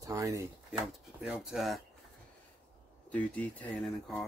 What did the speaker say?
Tiny. Be able to do detailing and carving.